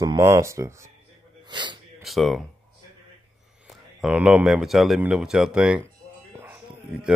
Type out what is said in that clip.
Some monsters. So, I don't know, man, but y'all let me know what y'all think.